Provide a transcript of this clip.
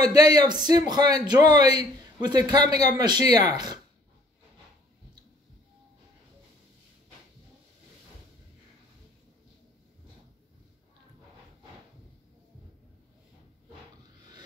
A day of simcha and joy with the coming of Mashiach.